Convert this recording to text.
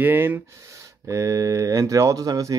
Entre otros, amigos.